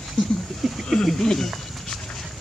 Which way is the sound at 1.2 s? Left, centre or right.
Centre.